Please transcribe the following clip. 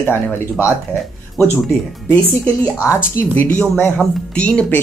आने वाली जो बात है वो झूठी है। बेसिकली आज की वीडियो में हम तीन।